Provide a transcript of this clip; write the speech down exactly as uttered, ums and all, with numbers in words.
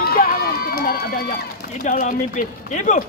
Jangan sebenar adanya di dalam mimpi ibu.